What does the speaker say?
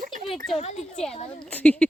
വെച്ചൊട്ടിച്ചേടാ.